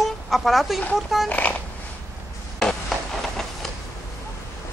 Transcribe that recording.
Aparatul important.